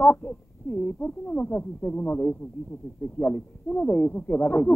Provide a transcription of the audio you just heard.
Sí, ¿por qué no nos hace usted uno de esos guisos especiales? Uno de esos que va relleno.